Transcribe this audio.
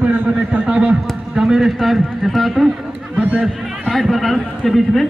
Match चलता हुआ जामेर star हेसातु versus tight brothers के बीच में।